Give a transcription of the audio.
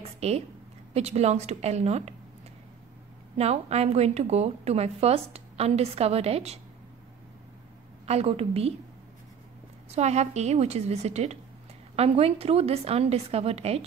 A, which belongs to L0. Now I am going to go to my first undiscovered edge. I'll go to B. So I have A, which is visited. I'm going through this undiscovered edge.